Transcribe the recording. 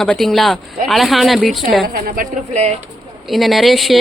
பாத்தீங்களா, அழகான பீட்ஸ்ல அழகான பட்டர்ஃப்ளை. இந்த நிறைய.